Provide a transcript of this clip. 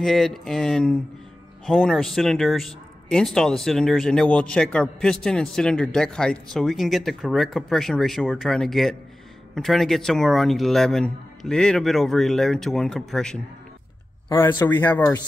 Ahead and hone our cylinders, install the cylinders, and then we'll check our piston and cylinder deck height so we can get the correct compression ratio we're trying to get. I'm trying to get somewhere around 11, a little bit over 11 to 1 compression. All right, so we have our